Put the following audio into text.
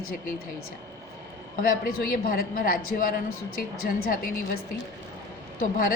જેટલી થઈ છે. હવે આપણે જોઈએ ભારતમાં રાજ્યવાર અનુસૂચિત જનજાતિની વસ્તી. તો ભારત